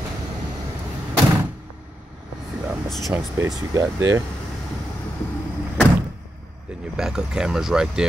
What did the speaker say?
See how much trunk space you got there. Then your backup camera's right there.